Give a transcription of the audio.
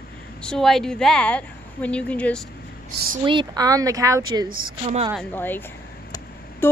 So why do that when you can just sleep on the couches? Come on, like.